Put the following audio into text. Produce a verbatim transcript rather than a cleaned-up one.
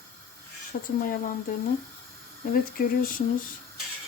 Katı mayalandığını. Evet, görüyorsunuz.